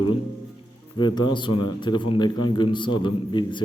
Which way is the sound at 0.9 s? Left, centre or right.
Centre.